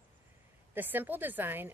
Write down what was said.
The simple design